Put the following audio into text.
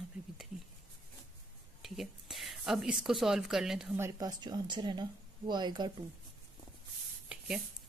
पे भी 3, ठीक है। अब इसको सॉल्व कर लें तो हमारे पास जो आंसर है ना वो आएगा 2, ठीक है।